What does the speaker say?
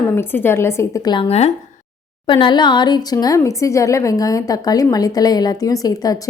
நம்ம மிக்சி ஜாரில் சேர்த்துக்கலாங்க. இப்போ நல்லா ஆறிடுச்சுங்க. மிக்சி ஜாரில் வெங்காயம், தக்காளி, மல்லித்தழை எல்லாத்தையும் சேர்த்தாச்சு.